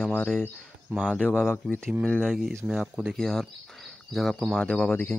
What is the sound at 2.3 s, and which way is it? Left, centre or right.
Speech, centre.